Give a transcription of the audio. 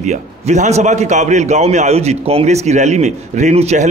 दिया। विधानसभा के काबरेल गांव में आयोजित कांग्रेस की रैली में रेणु चहल।